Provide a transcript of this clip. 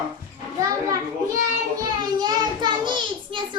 Dobra, nie, nie, nie, to nic, nie.